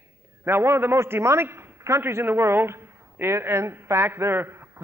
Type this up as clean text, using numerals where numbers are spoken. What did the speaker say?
Now, one of the most demonic countries in the world, in fact, they're